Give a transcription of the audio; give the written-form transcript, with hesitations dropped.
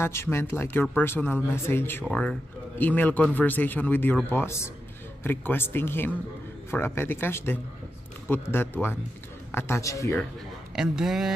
Attachment like your personal message or email conversation with your boss requesting him for a petty cash, then put that one attached here. And then